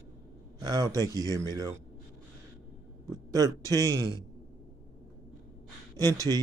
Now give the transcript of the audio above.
I don't think you hear me though. But 13. Enter.